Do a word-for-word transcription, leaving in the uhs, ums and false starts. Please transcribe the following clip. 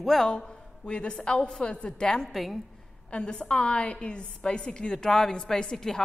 Well, where this alpha is the damping and this I is basically the driving, is basically how